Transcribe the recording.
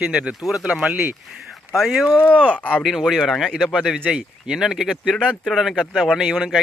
தெரியுது. தூரத்தில் மல்லி ஐயோ அப்படின்னு ஓடி வராங்க. இதை பார்த்த விஜய் என்னன்னு கேட்க திருடன் திருடன்னு கத்த உடனே இவனுக்கு.